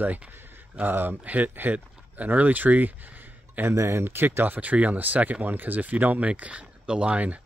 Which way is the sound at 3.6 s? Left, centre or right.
Right.